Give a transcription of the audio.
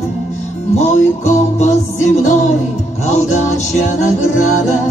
Мой компас земной, а удача награда.